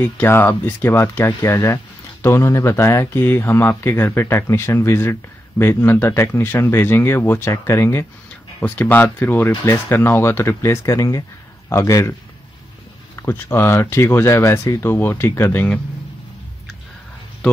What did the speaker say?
क्या अब इसके बाद क्या किया जाए। तो उन्होंने बताया कि हम आपके घर पे टेक्नीशियन विजिट मतलब टेक्नीशियन भेजेंगे, वो चेक करेंगे, उसके बाद फिर वो रिप्लेस करना होगा तो रिप्लेस करेंगे, अगर कुछ ठीक हो जाए वैसे ही तो वो ठीक कर देंगे। तो।